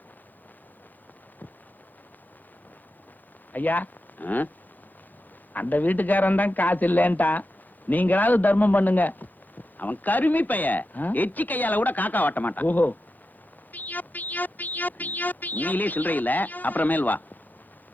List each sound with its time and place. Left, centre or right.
3.5 s speech: left
5.5 s speech: left
13.7 s music: left